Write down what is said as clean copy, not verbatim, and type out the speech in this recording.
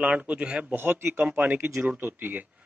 Plant को जो है बहुत ही कम पानी की ज़रूरत होती है।